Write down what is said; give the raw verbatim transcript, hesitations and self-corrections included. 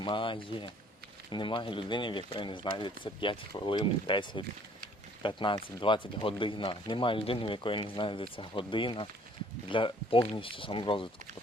Немає. Немає людини, в якої не знайдеться п'ять хвилин, десять, п'ятнадцять, двадцять, година. Немає людини, в якої не знайдеться година для повністю саморозвитку.